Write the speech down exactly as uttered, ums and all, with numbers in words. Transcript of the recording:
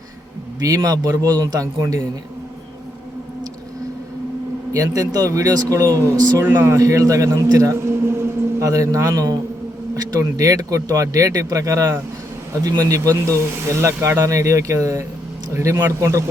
ಭೀಮಾ ಬರ್ಬೋದು ಅಂತ ಅಂದ್ಕೊಂಡಿದ್ದೀನಿ. ಎಂತೆಂಥ ವೀಡಿಯೋಸ್ಗಳು ಸುಳ್ಳನ್ನ ಹೇಳಿದಾಗ ನಂಬ್ತೀರ, ಆದರೆ ನಾನು ಅಷ್ಟೊಂದು ಡೇಟ್ ಕೊಟ್ಟು ಆ ಡೇಟಿಗೆ ಪ್ರಕಾರ ಅಭಿಮನ್ಯು ಬಂದು ಎಲ್ಲ ಕಾಡಾನೆ ಹಿಡಿಯೋಕ್ಕೆ ರೆಡಿ ಮಾಡಿಕೊಂಡ್ರು.